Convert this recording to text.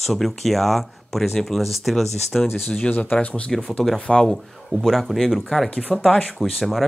Sobre o que há, por exemplo, nas estrelas distantes. Esses dias atrás conseguiram fotografar o buraco negro. Cara, que fantástico, isso é maravilhoso.